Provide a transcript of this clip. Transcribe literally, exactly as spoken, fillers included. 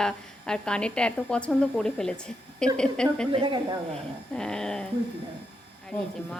আর কানেরটা এত পছন্দ করে ফেলেছে। হ্যাঁ, আর এই যে মা।